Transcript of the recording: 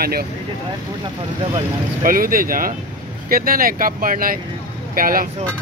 ڈرائی فروٹ نا فالودہ بننا ہے۔ فالودے چ، ہاں۔ کتنے نا ایک کپ بننا ہے؟ پیالہ؟ 250،